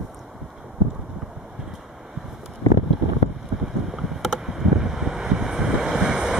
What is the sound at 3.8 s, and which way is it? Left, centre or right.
Boat, centre.